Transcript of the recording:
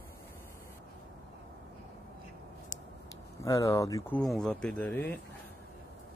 Alors du coup on va pédaler.